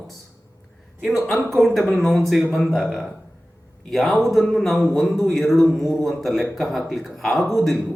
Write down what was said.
ಇನ್ನು ಅನ್ಕೌಂಟೇಬಲ್ ನೌನ್ಸಿಗೆ ಬಂದಾಗ, ಯಾವುದನ್ನು ನಾವು ಒಂದು, ಎರಡು, ಮೂರು ಅಂತ ಲೆಕ್ಕ ಹಾಕ್ಲಿಕ್ಕೆ ಆಗುವುದಿಲ್ವೋ.